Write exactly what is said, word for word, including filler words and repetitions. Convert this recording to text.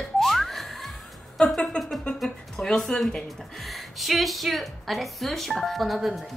豊洲みたいに言った。収集、あれ数種か。この部分。